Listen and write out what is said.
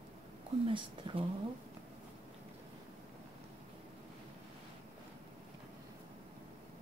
콤마 스트로크.